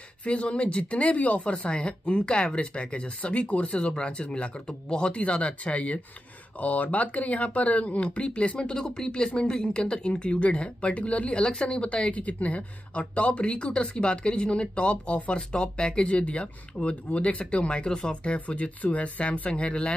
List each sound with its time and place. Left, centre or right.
0.2 s speech: left
3.8 s speech: left
5.2 s speech: left
6.6 s speech: left
8.5 s speech: left
11.3 s speech: left
11.8 s speech: left
15.5 s speech: left
18.8 s speech: left